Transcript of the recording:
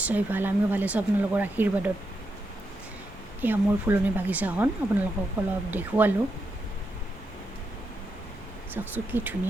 নিশ্চয় ভাল, আমিও ভালে আছোঁ আপোনালোকৰ আশীৰ্বাদত। এয়া মোৰ ফুলনি বাগিচাখন আপোনালোকক অলপ দেখুৱালোঁ। চাওকচোন কি ধুনীয়া।